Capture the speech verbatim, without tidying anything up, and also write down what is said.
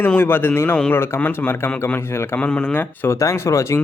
இந்த மூவி பார்த்துருந்தீங்கன்னா உங்களோட கமெண்ட்ஸ் மறக்காம கமெண்ட் செக்ஷனில் கமெண்ட் பண்ணுங்க. So thanks for வாட்சிங்.